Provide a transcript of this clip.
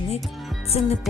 Це не.